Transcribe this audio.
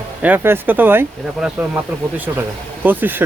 এর প্রাইস কত ভাই? এটা প্রাইস পড়বে মাত্র 2500 টাকা। 2500।